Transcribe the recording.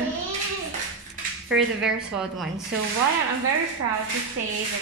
For the Versoud one. So what I'm very proud to say that